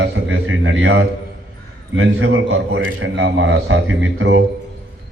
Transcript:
ધારાસભ્ય શ્રી નડિયાદ, મ્યુનિસિપલ કોર્પોરેશનના મારા સાથી મિત્રો.